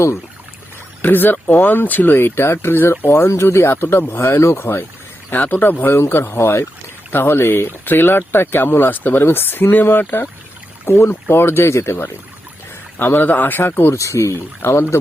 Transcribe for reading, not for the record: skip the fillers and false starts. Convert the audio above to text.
এবং teaser on ছিল এটা। টিজার অন যদি এতটা ভয়ানক হয়, এতটা ভয়ঙ্কর হয়, তাহলে ট্রেলারটা কেমন আসতে পারে এবং সিনেমাটা কোন পর্যায়ে যেতে পারে? আমরা তো আশা করছি, আমাদের তো।